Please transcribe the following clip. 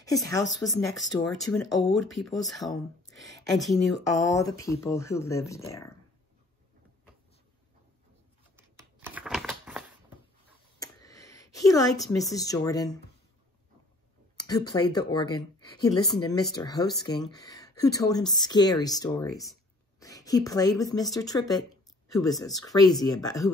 His house was next door to an old people's home, and he knew all the people who lived there. He liked Mrs. Jordan, who played the organ. He listened to Mr. Hosking, who told him scary stories. He played with Mr. Trippett, who was as crazy about